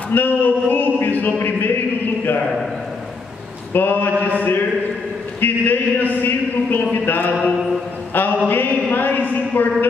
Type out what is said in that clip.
Não ocupes o primeiro lugar. Pode ser que tenha sido convidado alguém mais importante.